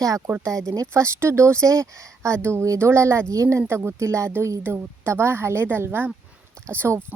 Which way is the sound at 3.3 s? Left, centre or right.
Right.